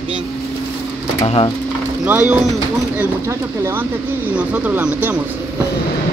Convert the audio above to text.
Bien. Ajá. No hay el muchacho que levante aquí y nosotros la metemos.